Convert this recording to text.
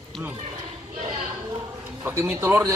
Pakai mie telur.